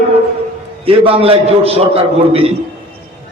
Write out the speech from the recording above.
এ বাংলায় জোট সরকার গড়বে।